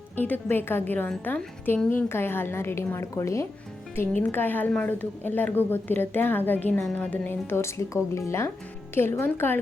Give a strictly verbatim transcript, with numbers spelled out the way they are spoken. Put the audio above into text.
ಇದಕ್ಕೆ ಬೇಕಾಗಿರೋವಂಥ ತೆಂಗಿನಕಾಯಿ ಹಾಲನ್ನ ರೆಡಿ ಮಾಡ್ಕೊಳ್ಳಿ. ತೆಂಗಿನಕಾಯಿ ಹಾಲು ಮಾಡೋದು ಎಲ್ಲರಿಗೂ ಗೊತ್ತಿರುತ್ತೆ, ಹಾಗಾಗಿ ನಾನು ಅದನ್ನೇನು ತೋರಿಸ್ಲಿಕ್ಕೆ ಹೋಗಲಿಲ್ಲ. ಕೆಲವೊಂದು ಕಾಳು.